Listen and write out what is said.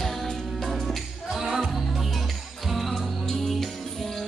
Call me, call me.